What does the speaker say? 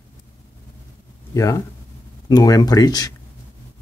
Yeah, no amperage.